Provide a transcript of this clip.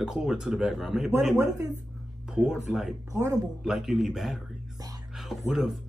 The cord to the background. Maybe what if it's like portable? Like you need batteries. What if?